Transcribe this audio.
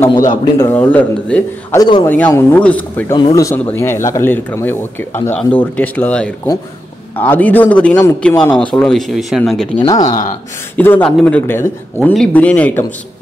போது அப்படின்ற லெவலில் இருந்தது. அதுக்கப்புறம் பார்த்திங்கன்னா அவங்க நூடுல்ஸ்க்கு போயிட்டோம். நூடுல்ஸ் வந்து பார்த்திங்கன்னா எல்லா கடையிலையும் இருக்கிற மாதிரி ஓகே, அந்த அந்த ஒரு டேஸ்ட்டில் தான் இருக்கும். அது இது வந்து பார்த்திங்கன்னா முக்கியமாக நான் சொல்கிற விஷயம் என்னன்னு கேட்டிங்கன்னா, இது வந்து அன்லிமிட்டட் கிடையாது, ஒன்லி பிரியாணி ஐட்டம்ஸ்.